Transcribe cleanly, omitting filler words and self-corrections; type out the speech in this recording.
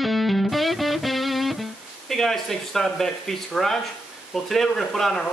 Hey guys, thanks for stopping back to Pete's Garage. Well, today we're going to put on our